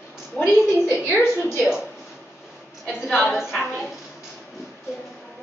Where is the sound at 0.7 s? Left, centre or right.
Left.